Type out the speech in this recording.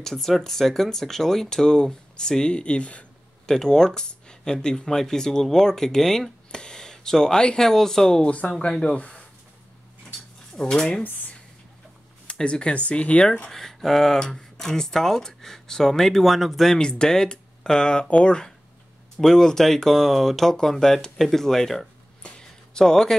30 seconds actually to see if that works and if my PC will work again. So I have also some kind of RAMs, as you can see here, installed. So maybe one of them is dead, or we will talk on that a bit later. So okay.